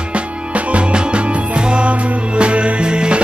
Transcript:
Oh, far away.